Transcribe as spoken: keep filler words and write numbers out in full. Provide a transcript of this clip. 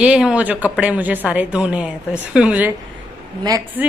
ये हैं वो जो कपड़े मुझे सारे धोने हैं, तो इसमें मुझे मैक्सिमम।